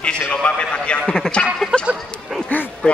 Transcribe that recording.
Y se los va petaqueando.